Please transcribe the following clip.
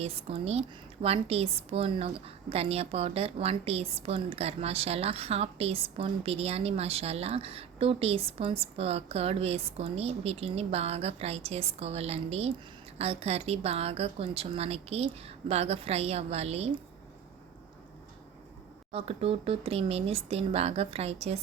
వేసుకొని 1 tea spoon dhaniya powder, 1 teaspoon garam masala, half teaspoon biryani masala, 2 teaspoons curd వేసుకొని వీటిని బాగా fry చేసుకోవాలండి. అది కర్రీ బాగా కొంచెం మనకి బాగా ఫ్రై అవ్వాలి. ఒక 2 to 3 minutes దీన్ని బాగా ఫ్రై.